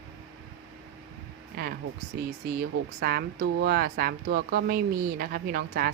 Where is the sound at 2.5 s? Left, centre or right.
Right.